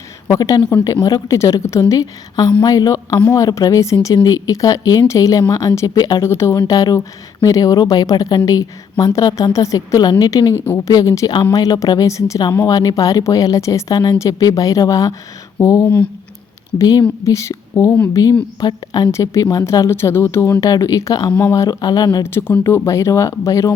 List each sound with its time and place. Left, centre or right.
0.3 s a woman's voice: left
4.0 s a woman's voice: left
6.2 s a woman's voice: left
10.0 s a woman's voice: left
19.1 s a woman's voice: left
19.9 s a woman's voice: left
22.2 s speech: left